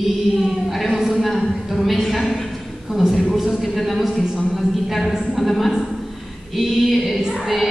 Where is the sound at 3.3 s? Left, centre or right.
Centre.